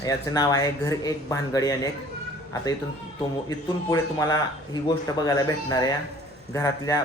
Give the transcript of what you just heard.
याचं नाव आहे घर एक भानगडी अनेक. आता इथून पुढे तुम्हाला ही गोष्ट बघायला भेटणार आहे. घरातल्या.